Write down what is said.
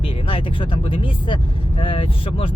Навіть якщо там буде місце, щоб можна.